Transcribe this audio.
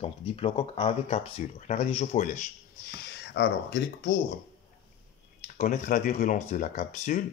Donc diplocoque avec capsule. وحنا غادي نشوفوا علاش. Alors قال لك pour connaître la virulence de la capsule.